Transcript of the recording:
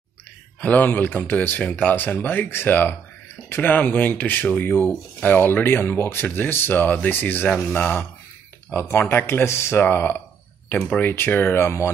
Hello and welcome to SVM Cars and Bikes. Today I'm going to show you, I already unboxed this. This is an contactless temperature monitor.